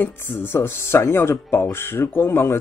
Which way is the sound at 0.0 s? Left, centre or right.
Left.